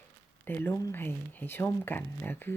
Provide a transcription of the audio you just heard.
ได้ลงให้ชมกันนะคือ